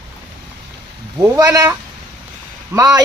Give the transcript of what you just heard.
భువన మా.